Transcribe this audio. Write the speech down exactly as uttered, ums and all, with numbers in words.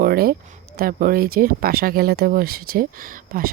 করে তারপর এই যে পাশা খেলাতে বসেছে। পাশা।